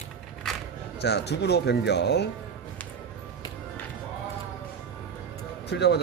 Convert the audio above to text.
자, 두구로 변경. 틀자마자.